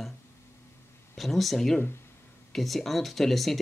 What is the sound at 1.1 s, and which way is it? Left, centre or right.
Speech, centre.